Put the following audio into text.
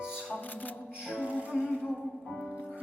삶도 죽음도.